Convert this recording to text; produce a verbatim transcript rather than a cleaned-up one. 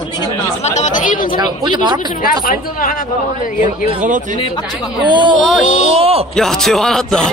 맞다 맞다. 일 분 삼십 일 분 십일 초. 야, 반전을 하나 더 넣으면 얘 얘. 오! 야, 쟤 화났다.